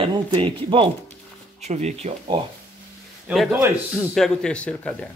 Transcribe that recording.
Não tem aqui. Bom, deixa eu ver aqui, ó. É o 2. Pega o terceiro caderno.